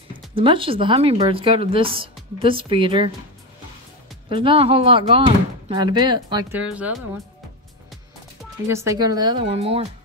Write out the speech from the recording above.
As much as the hummingbirds go to this feeder, there's not a whole lot gone out of it like there is the other one. I guess they go to the other one more.